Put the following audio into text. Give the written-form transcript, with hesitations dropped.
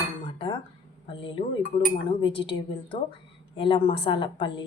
అనమాట పల్లీలు. ఇప్పుడు మనం వెజిటేబుల్తో ఎలా మసాలా పల్లీలు.